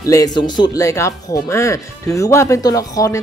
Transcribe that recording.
rate สูงสุดเลยครับผมถือว่าเป็นตัวละครใน